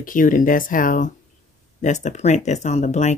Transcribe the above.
Cute, and that's the print that's on the blanket.